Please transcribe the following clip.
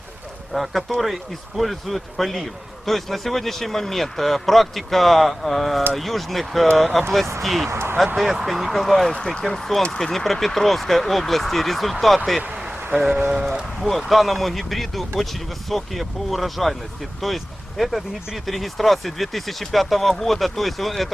Который использует полив. То есть на сегодняшний момент практика южных областей, Одесской, Николаевской, Херсонской, Днепропетровской области, результаты по данному гибриду очень высокие по урожайности. То есть этот гибрид регистрации 2005 года, то есть это